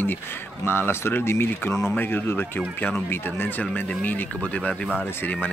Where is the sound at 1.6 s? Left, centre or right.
Left.